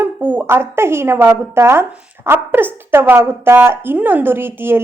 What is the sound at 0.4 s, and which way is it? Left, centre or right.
Speech, right.